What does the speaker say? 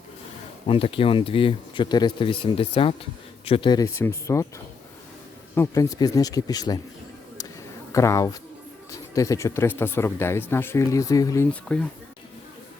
Вон такі он дві 480, 4700. Ну, в принципі, знижки пішли. Крафт 1349 з нашою Лізою Глінською.